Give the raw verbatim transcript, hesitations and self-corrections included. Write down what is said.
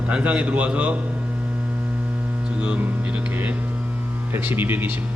단상에 들어와서 지금 이렇게 백십, 이백이십.